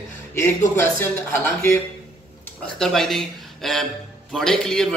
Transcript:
एक दो क्वेश्चन हालांकि अख्तर भाई ने बड़े क्लियर।